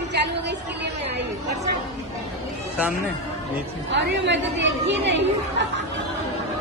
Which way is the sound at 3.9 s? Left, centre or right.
Right.